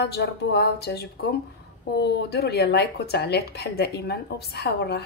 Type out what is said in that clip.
تجربوها وتعجبكم، وديروا لي like وتعليق بحال دائما، وبصحه والراحة.